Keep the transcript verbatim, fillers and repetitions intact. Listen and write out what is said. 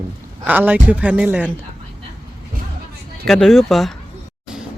อะไรคือ Pennyland กระดึบเหรอ?